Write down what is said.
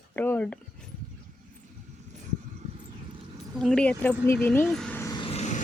Road. ಅಂಗಡಿ ಹತ್ರ ಬಂದಿದ್ದೀನಿ.